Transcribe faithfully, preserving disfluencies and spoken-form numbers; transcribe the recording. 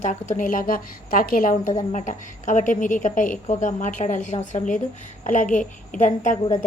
తాకుతునేలాగా తాకేలా ఉంటుందన్నమాట. కాబట్టి మీరు ఇకపై ఎక్కువగా మాట్లాడాల్సిన అవసరం లేదు. అలాగే ఇదంతా కూడా.